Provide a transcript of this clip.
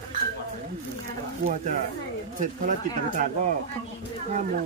กลัวจะเสร็จภารกิจต่างๆก็5 โมง